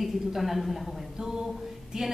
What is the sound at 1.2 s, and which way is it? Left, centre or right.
Speech, centre.